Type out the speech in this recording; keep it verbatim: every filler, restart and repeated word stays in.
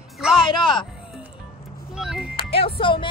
Laira, eu sou o